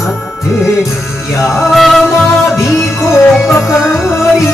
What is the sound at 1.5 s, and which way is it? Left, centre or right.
Music, centre.